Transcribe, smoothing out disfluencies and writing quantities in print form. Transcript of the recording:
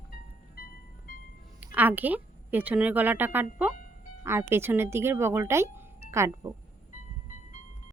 আগে পেছনের গলাটা কাটবো আর পেছনের দিকের বগলটাই কাটবো।